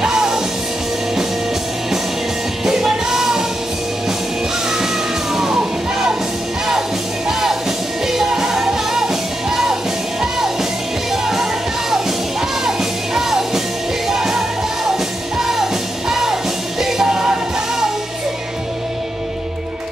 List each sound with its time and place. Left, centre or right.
0.0 s music: centre
2.6 s music: centre
4.6 s music: centre
7.2 s music: centre